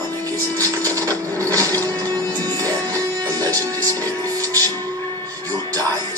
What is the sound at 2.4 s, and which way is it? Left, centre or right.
Music, right.